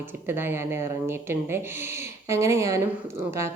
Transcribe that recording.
ഇതാ ഞാൻ ഇറങ്ങിയിട്ടുണ്ട്. അങ്ങനെ ഞാനും.